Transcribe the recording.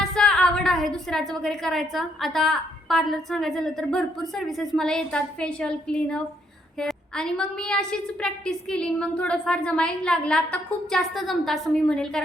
असं आवड आहे दुसऱ्याचं वगैरे करायचं. आता पार्लर सांगायचं झालं तर भरपूर सर्व्हिसेस मला येतात, फेशियल, क्लीनअप हे. आणि मग मी अशीच प्रॅक्टिस केली, मग थोडंफार जमायला लागलं. आता खूप जास्त जमतं असं मी म्हणेल, कारण.